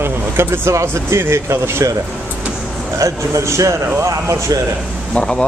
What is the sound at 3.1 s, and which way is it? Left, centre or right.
Speech, right.